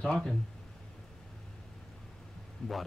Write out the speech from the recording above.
Talking. What?